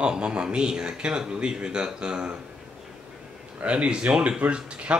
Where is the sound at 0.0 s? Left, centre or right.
Right.